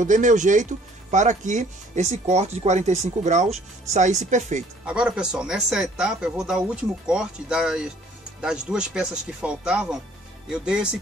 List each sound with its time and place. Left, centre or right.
0.0 s speech: right
4.8 s speech: centre